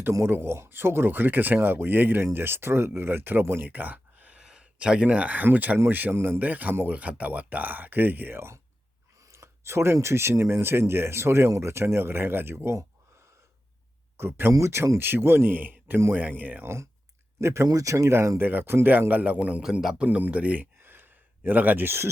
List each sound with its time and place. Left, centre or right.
0.3 s speech: right
3.6 s a sound: right
4.4 s a sound: centre
5.0 s speech: right
6.1 s speech: right
6.4 s speech: right
14.2 s speech: right
17.4 s speech: right
17.7 s speech: right
18.3 s speech: right